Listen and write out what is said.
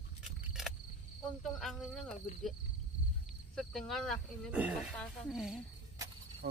Untung anginnya nggak gede. Setengah lah ini petasan. Iya.